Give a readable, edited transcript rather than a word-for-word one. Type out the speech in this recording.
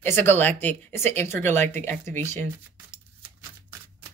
It's an intergalactic activation.